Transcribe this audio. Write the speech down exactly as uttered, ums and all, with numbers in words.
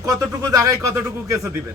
কতটুকু জায়গায় কতটুকু কেঁচো দিবেন?